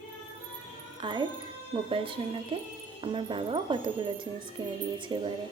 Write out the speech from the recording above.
আর গোপাল সোনাকে আমার বাবাও কতগুলো জিনিস কিনে দিয়েছে এবারে।